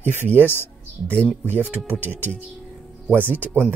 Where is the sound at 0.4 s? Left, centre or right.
Left.